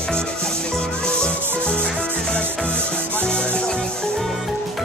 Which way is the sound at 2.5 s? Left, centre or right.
Left.